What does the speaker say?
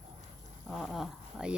Oo. Ayan.